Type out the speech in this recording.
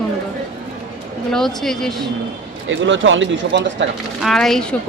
সুন্দর। এগুলো হচ্ছে যে এগুলো হচ্ছে অনলি 250 টাকা। 250।